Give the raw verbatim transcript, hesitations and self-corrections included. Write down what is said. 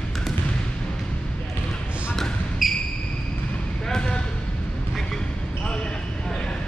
Thank you. Oh yeah.